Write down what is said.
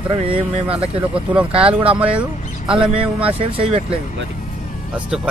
ఏం మేము అందుకే ఒక తులం కాయలు కూడా అమ్మలేదు. అలా మేము మా సేవ చేయట్లేదు. ఫస్ట్.